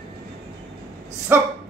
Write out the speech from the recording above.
सब।